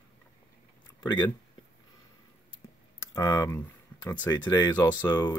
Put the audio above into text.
Pretty good. Let's see, today is also